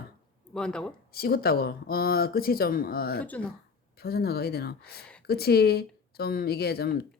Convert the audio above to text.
뭐 한다고? 식었다고. 끝이 좀 표준어. 표준어가 어디 되나? 끝이 좀 이게 좀.